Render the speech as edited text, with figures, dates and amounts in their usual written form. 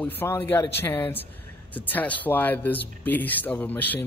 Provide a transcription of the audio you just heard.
We finally got a chance to test fly this beast of a machine.